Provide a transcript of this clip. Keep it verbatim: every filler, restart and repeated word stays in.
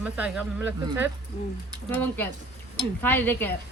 มาใส่กับมันเลยคือเผ็ด อืมไม่ต้องแกะอืมใช่ได้แกะ.